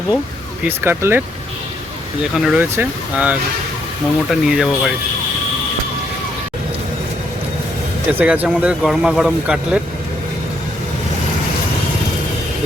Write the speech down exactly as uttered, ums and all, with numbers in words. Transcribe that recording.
Fish cutlet যেখানে রয়েছে, আর মোমোটা নিয়ে যাবো বাড়িতে। এসে গেছে আমাদের গরমা গরম কাটলেট।